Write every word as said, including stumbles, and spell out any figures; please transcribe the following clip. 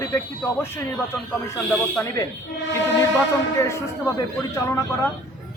পরিপ্রেক্ষিতে অবশ্যই নির্বাচন কমিশন ব্যবস্থা নেবেন, কিন্তু নির্বাচনকে সুষ্ঠুভাবে পরিচালনা করা।